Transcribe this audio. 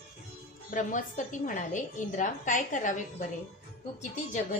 ब्रह्मस्पती म्हणाले, इंद्रा, काय करावे बरे? तू किती जघन्य.